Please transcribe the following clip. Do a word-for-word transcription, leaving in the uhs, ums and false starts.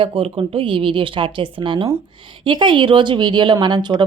కోరుకుంటూ ఈ video start చేస్తున్నాను. ఇక ఈరోజు వీడియోలో మనం చూడ.